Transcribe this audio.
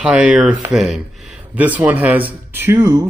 Entire thing. This one has two